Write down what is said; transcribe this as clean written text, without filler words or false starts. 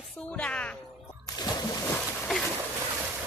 Basura.